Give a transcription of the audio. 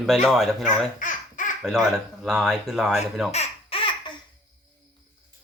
ใบลอยแล้วพี่น้องเอ้ย ใบลอยแล้วลายคือลายแล้วพี่น้อง